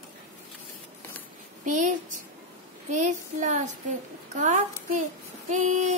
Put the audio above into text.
Peach, peach plus peacock, peach.